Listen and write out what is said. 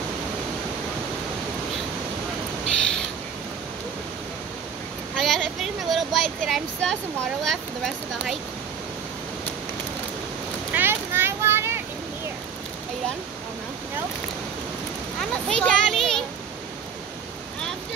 I guys, I finished my little bites and I still have some water left for the rest of the hike. I have my water in here. Are you done? Oh, no. Nope. I'm a Hey, Daddy. After